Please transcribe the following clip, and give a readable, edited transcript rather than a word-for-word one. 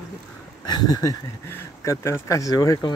Até os cachorros.